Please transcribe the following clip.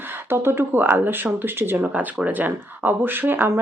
ততটুকু আল্লাহর সন্তুষ্টির জন্য কাজ করে যান। অবশ্যই আমরা।